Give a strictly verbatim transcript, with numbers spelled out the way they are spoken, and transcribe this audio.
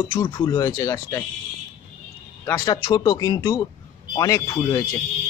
প্রচুর ফুল হয়েছে গাছটায়। গাছটা ছোট কিন্তু অনেক ফুল হয়েছে।